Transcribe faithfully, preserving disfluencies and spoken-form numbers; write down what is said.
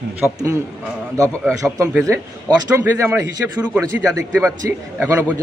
সপ্তম আহ, দফা- আহ, সপ্তম ফেজে। অষ্টম ফেজে আমরা হিসেব শুরু করেছি, যা দেখতে পাচ্ছি এখনও পর্যন্ত।